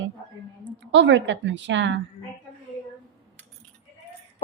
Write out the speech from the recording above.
Overcut na siya.